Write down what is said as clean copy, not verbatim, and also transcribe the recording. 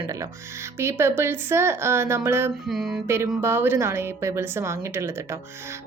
ഉണ്ടല്ലോ. അപ്പോൾ ഈ പെബിൾസ് നമ്മൾ പെരുമ്പാവൂരിൽ നിന്നാണ് ഈ പെബിൾസ് വാങ്ങിയിട്ടുള്ളത് കേട്ടോ.